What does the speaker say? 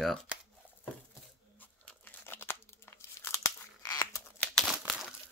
Yeah.